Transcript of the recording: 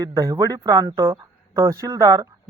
दहिवडी प्रांत तहसीलदार.